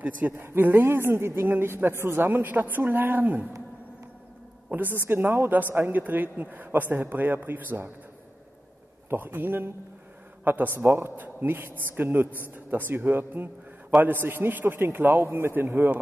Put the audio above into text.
Wir lesen die Dinge nicht mehr zusammen, statt zu lernen. Und es ist genau das eingetreten, was der Hebräerbrief sagt. Doch ihnen hat das Wort nichts genützt, das sie hörten, weil es sich nicht durch den Glauben mit den Hörern